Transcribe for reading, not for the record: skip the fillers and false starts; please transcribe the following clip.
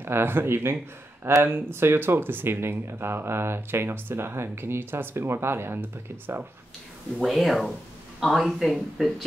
Evening. So your talk this evening about Jane Austen at Home, can you tell us a bit more about it and the book itself? Well, I think that